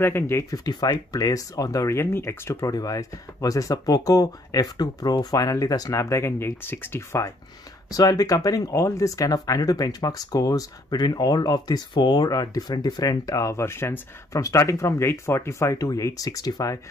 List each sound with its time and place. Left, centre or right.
0.0 s speech: left
0.7 s speech: left
2.0 s speech: left
2.6 s speech: left
7.9 s speech: left
14.3 s speech: left